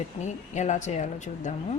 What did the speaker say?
చట్నీ ఎలా చేయాలో చూద్దాము.